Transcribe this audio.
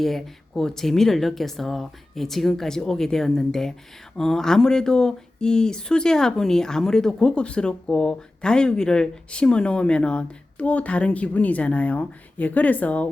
그 재미를 느껴서 지금까지 오게 되었는데 아무래도 이 수제 화분이 아무래도 고급스럽고 다육이를 심어 놓으면은 또 다른 기분이잖아요. 예, 그래서.